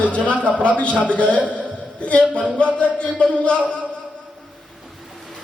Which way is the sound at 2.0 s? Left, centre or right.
Left.